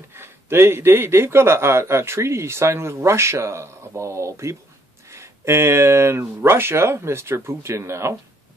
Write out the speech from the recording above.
They've got a treaty signed with Russia, of all people. And Russia, Mr. Putin now,